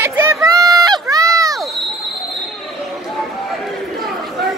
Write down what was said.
That's it, roll, roll!